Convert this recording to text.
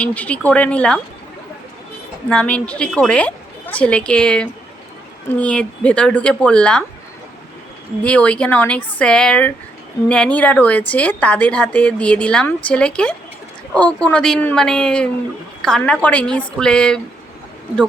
Entry করে নিলাম। নাম এন্ট্রি করে ছেলেকে নিয়ে ভেতরে ঢুকে পড়লাম। দিয়ে ওইখানে অনেক স্যার ন্যানিরা রয়েছে, তাদের হাতে দিয়ে দিলাম ছেলেকে। ও কোনো দিন মানে কান্না করেনি স্কুলে।